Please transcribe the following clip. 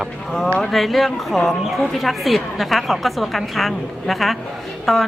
อ๋อในเรื่องของผู้พิทักษ์สิทธิ์นะคะของกระทรวงการคลังนะคะ ตอน